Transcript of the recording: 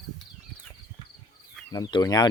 ลำตัวยาว